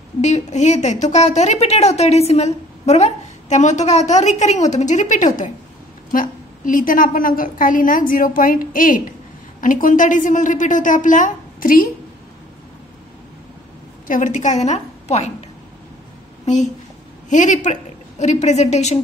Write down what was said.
D हे येत आहे, तो काय होतं? रिपीटेड होतोय डेसिमल, बरोबर? त्यामुळे तो काय होतं? रिकरिंग होतो, म्हणजे रिपीट होतोय. मग लिहिताना आपण काय लिहिणार? 0.8 आणि कोणता डेसिमल रिपीट होतोय आपला? थ्री. त्यावरती काय येणार? पॉईंट. म्हणजे हे रिप्रेझेंटेशन.